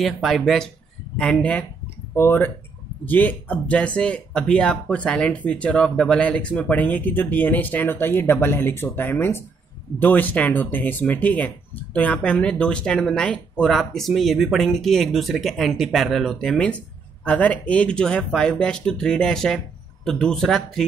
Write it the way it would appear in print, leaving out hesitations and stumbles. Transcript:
ये 5 dash and है। और ये अब जैसे अभी आप silent feature of double helix में पढ़ेंगे कि जो डीएनए स्ट्रैंड होता है ये डबल हेलिक्स होता है, मीन्स दो स्ट्रैंड होते हैं इसमें, ठीक है। तो यहाँ पे हमने दो स्ट्रैंड बनाए और आप इसमें ये भी पढ़ेंगे कि एक दूसरे के एंटी पैरेलल होते हैं, मीन्स अगर एक जो है 5 dash to 3 dash है तो दूसरा 3।